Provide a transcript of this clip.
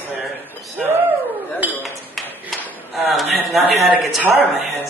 Player. So I have not had a guitar in my hands.